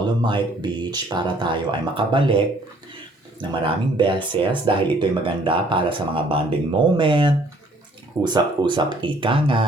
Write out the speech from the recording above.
Dolomite Beach para tayo ay makabalik ng maraming beses dahil ito'y maganda para sa mga bonding moment, usap-usap ika nga.